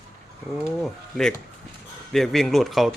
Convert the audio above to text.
โอ้เลขวิ่งรูดเขา